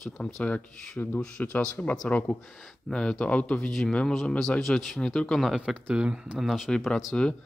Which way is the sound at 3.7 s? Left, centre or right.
Centre.